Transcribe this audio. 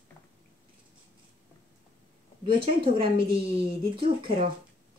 200 g di zucchero.